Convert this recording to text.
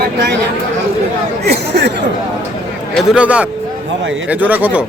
এ দুটো দাঁত? এ জোড়া কত?